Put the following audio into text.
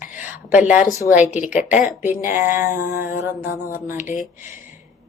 അപ്പം എല്ലാവരും സുഖമായിട്ടിരിക്കട്ടെ. പിന്നെ വേറെ എന്താന്ന് പറഞ്ഞാൽ,